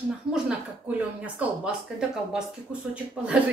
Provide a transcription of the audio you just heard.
Можно, как Коля у меня, с колбаской, да колбаски кусочек положить.